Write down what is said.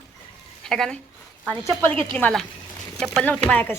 आहे का नाही? आणि चप्पल घेतली मला, चप्पल नव्हती माझ्याकडे.